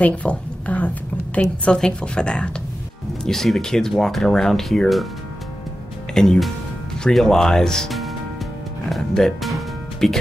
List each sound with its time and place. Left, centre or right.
0.0 s a sound: centre
1.4 s a woman's voice: centre
6.1 s speech: centre